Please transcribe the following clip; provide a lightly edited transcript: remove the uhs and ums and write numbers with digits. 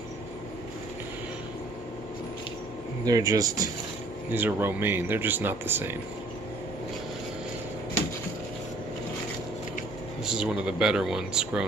These are romaine. They're just not the same. This is one of the better ones grown.